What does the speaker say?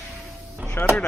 Shut her down.